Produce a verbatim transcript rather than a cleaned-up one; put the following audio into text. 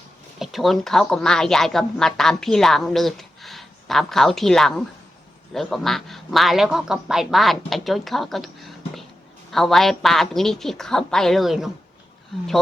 ไอ้ชนเขาก็มายายก็มาตามที่หลังเดิน ตามเขาที่หลัง แล้วก็มา มาแล้วก็ก็ไปบ้านไอ้ชนเขาก็ เอาไว้ป่าตรงนี้ที่เขาไปเลยเนาะ